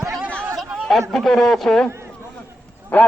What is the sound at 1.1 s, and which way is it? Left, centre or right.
Speech, centre.